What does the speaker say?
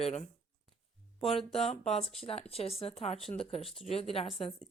Bu arada bazı kişiler içerisine tarçın da karıştırıyor. Dilerseniz.